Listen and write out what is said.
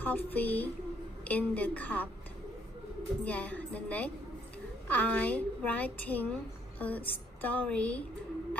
Coffee in the cup. Yeah, the next. I writing a story.